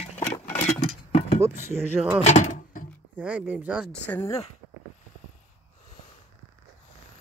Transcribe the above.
Oups, il y a Gérard. Ouais, bien bizarre, je dis ça là.